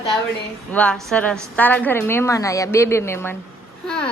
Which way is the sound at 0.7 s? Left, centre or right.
Centre.